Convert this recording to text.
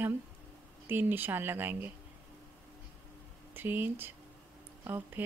हम 3 निशान लगाएंगे, 3 इंच और फिर।